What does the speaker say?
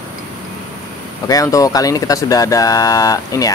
Oke, untuk kali ini kita sudah ada ini ya.